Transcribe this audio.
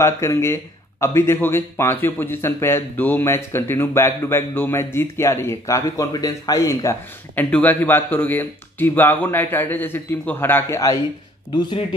बात करेंगे, अभी देखोगे 5वें पोजीशन पे है, 2 match continue back to back 2 match जीत के आ रही है, काफ़ी कॉन्फिडेंस हाई है इनका। एंटीगा की बात करोगे, Tobago night rider जैसी टीम को हरा के आई, दूसरी।